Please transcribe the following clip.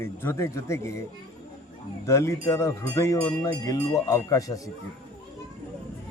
ಜೊತೆ ಜೊತೆಗೆ ದಲಿತರ ಹೃದಯವನ್ನು ಗೆಲ್ಲುವ ಅವಕಾಶ ಸಿಕ್ಕಿತ್ತು.